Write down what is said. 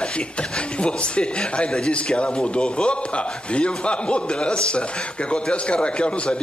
E você ainda disse que ela mudou. Opa, viva a mudança! O que acontece é que a Raquel não sabia.